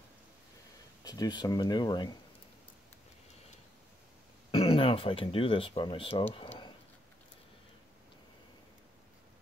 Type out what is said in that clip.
To do some maneuvering. Now if I can do this by myself.